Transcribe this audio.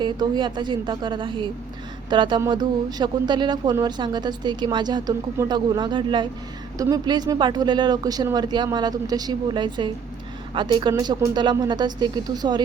तोही आता चिंता करत आहे. तर आता मधू शकुंतलेला फोनवर सांगत असते की माझ्या हातून खूप मोठा गुन्हा घडला आहे, तुम्ही प्लीज मी पाठवलेल्या लोकेशनवरती या, मला तुमच्याशी बोलायचं आहे. आता इकडनं शकुंतला म्हणत असते की तू सॉरी.